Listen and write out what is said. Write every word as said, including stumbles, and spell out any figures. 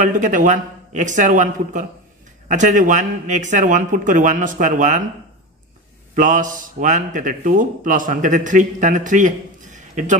Two କେତେ one. X ଜାଗାରେ one put କର। ଆଚ୍ଛା, ଯଦି ୱାନ୍ ଏକ୍ସ ଜାଗାରେ ୱାନ୍ ପୁଟ୍ କରି, one square one plus one କେତେ? Two plus one କେତେ? ଥ୍ରୀ। ତାହେଲେ ଥ୍ରୀ ଏଠି।